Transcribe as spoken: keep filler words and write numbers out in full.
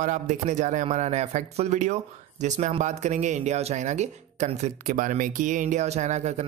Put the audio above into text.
और आप देखने जा रहे हैं हमारा नया फैक्टफुल वीडियो, जिसमें हम बात करेंगे इंडिया और चाइना के कन्फ्लिक्ट के बारे में कि ये इंडिया और चाइना का।